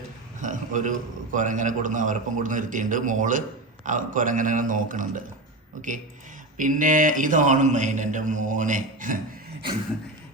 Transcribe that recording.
ഒരു കുരങ്ങനെ കൊടുന്ന് അവരൊപ്പം കൊടുന്ന് നിർത്തിയിട്ടുണ്ട്. മോള് ആ കുരങ്ങനെ ഇങ്ങനെ നോക്കണുണ്ട്. ഓക്കെ, പിന്നെ ഇതാണ് മെയിൻ എന്റെ മോനെ.